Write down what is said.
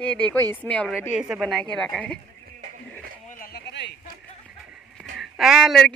ये देखो, इसमें ऑलरेडी ऐसे बना के रखा है। लड़की।